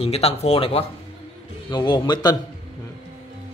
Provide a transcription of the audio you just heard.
Nhìn cái tăng phô này các bác, logo mới tinh.